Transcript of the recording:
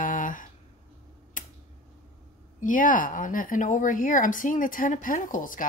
Yeah, and over here, I'm seeing the Ten of Pentacles, guys.